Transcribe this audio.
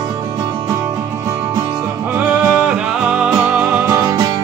So hold on.